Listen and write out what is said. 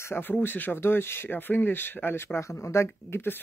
Auf Russisch, auf Deutsch, auf Englisch, alle Sprachen. Und da gibt es